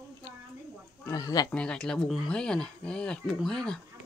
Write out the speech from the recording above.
Này, gạch này, gạch là bùng hết rồi này. Đấy, gạch bùng hết rồi.